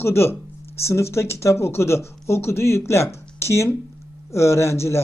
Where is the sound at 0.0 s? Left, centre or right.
Left.